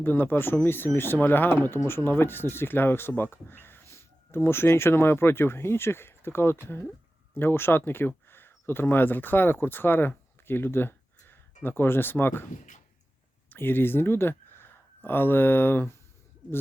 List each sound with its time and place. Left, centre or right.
0.0 s speech: left
13.5 s speech: left